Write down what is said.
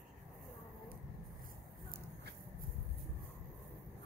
No.